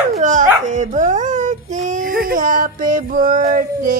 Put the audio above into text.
Happy birthday, happy birthday.